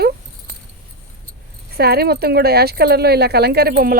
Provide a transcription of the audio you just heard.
శారీ మొత్తం కూడా యాష్ కలర్లో ఇలా కలంకారీ బొమ్మలు.